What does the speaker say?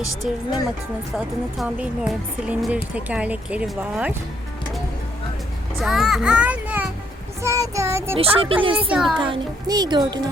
Değiştirme makinesi, adını tam bilmiyorum. Silindir tekerlekleri var. Can bunu Anne, bir şey gördüm. Düşebilirsin bir tane. Neyi gördün?